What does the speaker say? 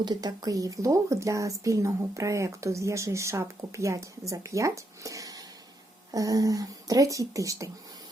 Буде такий влог для спільного проєкту «Зв'яжи шапку 5 за 5», третій тиждень.